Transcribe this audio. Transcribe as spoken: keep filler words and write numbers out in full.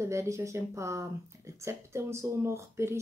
Da werde ich euch ein paar Rezepte und so noch berichten.